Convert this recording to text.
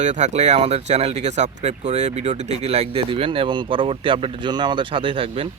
থাকলে আমাদের চ্যানেলটিকে সাবস্ক্রাইব করে ভিডিওটিতে একটি লাইক দিয়ে দিবেন এবং পরবর্তী আপডেটের জন্য আমাদের সাথেই থাকবেন।